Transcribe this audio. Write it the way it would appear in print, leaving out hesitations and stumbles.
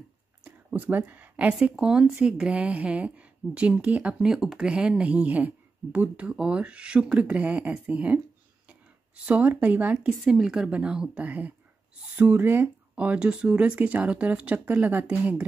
उसके बाद ऐसे कौन से ग्रह हैं जिनके अपने उपग्रह नहीं हैं? बुध और शुक्र ग्रह ऐसे हैं। सौर परिवार किससे मिलकर बना होता है? सूर्य और जो सूरज के चारों तरफ चक्कर लगाते हैं।